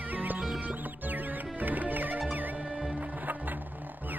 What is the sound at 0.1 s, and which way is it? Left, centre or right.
Music, right.